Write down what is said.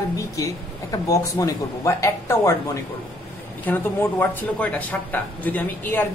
B কে একটা box মনে করব বা একটা ওয়ার্ড মনে করব। এখানে তো মোট ওয়ার্ড ছিল কয়টা? 7টা। যদি আমি এ আর